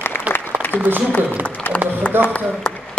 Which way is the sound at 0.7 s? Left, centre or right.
Right.